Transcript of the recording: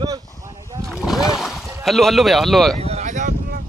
Hello hello भैया, hello.